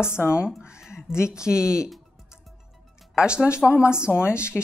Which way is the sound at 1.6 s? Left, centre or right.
Centre.